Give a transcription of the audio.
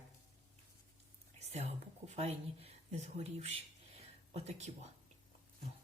З цього боку файні, не згорівші. Отакі во. О.